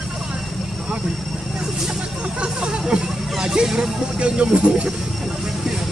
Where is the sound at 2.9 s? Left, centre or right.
Centre.